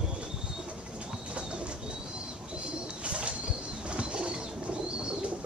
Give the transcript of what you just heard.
(no speech)